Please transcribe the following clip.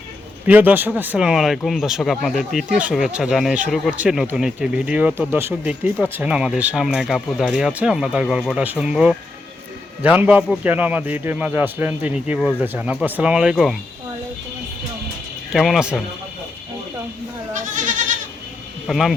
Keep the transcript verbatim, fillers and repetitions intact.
প্রিয় দর্শক, আসসালামু আলাইকুম। দর্শক, আপনাদের প্রীতি ও শুভেচ্ছা জানিয়ে শুরু করছি নতুন একটি ভিডিও। তো দর্শক, দেখতেই পাচ্ছেন আমাদের সামনে এক আপু দাঁড়িয়ে আছে, আমরা তার গল্পটা শুনবো, জানবো আপু কেন আমাদের ইউটিউবের মাঝে আসলেন, তিনি কি বলতে চান। আপু আসসালামু আলাইকুম। ওয়ালাইকুম আসসালাম। কেমন আছেন? এই তো ভালো আছি। আপনার নাম?